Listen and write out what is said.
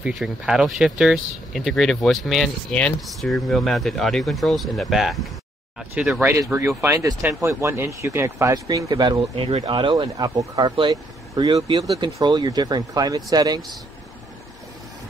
Featuring paddle shifters, integrated voice command, and steering wheel mounted audio controls in the back. Now to the right is where you'll find this 10.1-inch Uconnect 5 screen compatible with Android Auto and Apple CarPlay, where you'll be able to control your different climate settings.